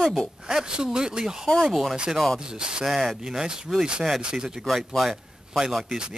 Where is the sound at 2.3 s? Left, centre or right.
Centre.